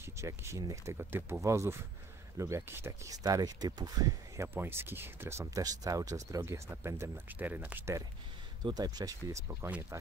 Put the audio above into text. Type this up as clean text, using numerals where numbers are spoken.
czy jakichś innych tego typu wozów lub jakichś takich starych typów japońskich, które są też cały czas drogie z napędem na 4x4. Tutaj prześwit jest spokojnie.